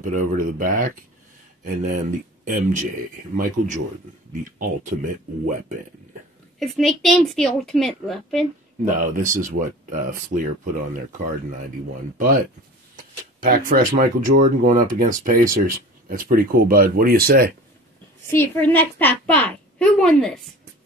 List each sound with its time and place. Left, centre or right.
0.0 s speech: right
6.6 s a woman's voice: centre
8.8 s speech: right
13.5 s speech: right
18.3 s a woman's voice: centre